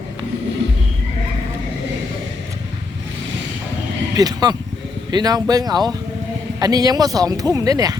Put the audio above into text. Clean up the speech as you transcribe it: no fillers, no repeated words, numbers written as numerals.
พี่น้อง พี่น้องเบิ่งเอา อันนี้ยังบ่ 2 ทุ่มเด้เนี่ย